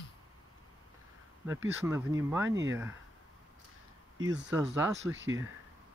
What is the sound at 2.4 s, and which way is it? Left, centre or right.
Speech, right.